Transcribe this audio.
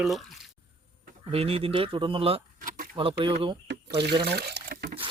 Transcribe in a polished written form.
ഉള്ളൂ. അപ്പോൾ ഇനി ഇതിന്റെ തുടർന്നുള്ള വളപ്രയോഗവും പരിചരണവും.